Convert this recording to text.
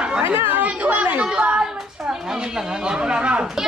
Ana, Hangin lang, hangin.